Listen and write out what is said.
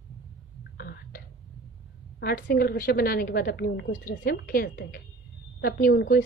8। 8 single crochet बनाने के बाद अपनी ऊन को इस तरह से हम खींच देंगे और अपनी ऊन को इस